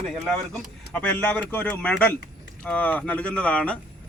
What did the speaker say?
എല്ലാവർക്കും. അപ്പോൾ എല്ലാവർക്കും ഒരു മെഡൽ നൽകുന്നതാണ്.